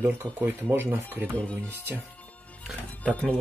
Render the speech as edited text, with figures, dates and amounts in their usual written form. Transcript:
Коридор какой-то можно в коридор вынести. Так, ну.